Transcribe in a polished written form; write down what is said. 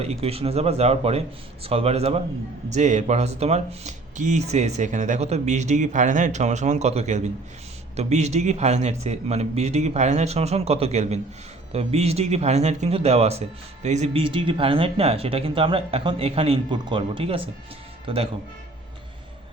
ইকুয়েশনে যাবা, যাওয়ার পরে সলভারে যাবা, যে এরপর হচ্ছে তোমার কী চেয়েছে এখানে দেখো তো, 20 ডিগ্রি ফারেনহাইট সমান সমান কত কেলভিন। তো 20 ডিগ্রি ফারেনহাইট মানে 20 ডিগ্রি ফারেনহাইট সমান সমান কত কেলভিন। তো 20 ডিগ্রি ফারেনহাইট কিন্তু দেওয়া আছে। তো এই যে 20 ডিগ্রি ফারেনহাইট না, সেটা কিন্তু আমরা এখন এখানে ইনপুট করব, ঠিক আছে। তো দেখো।